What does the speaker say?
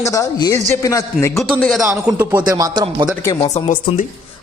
కదా, ఏది చెప్పినా నెగ్గుతుంది కదా అనుకుంటూ పోతే మాత్రం మొదటికే మోసం వస్తుంది.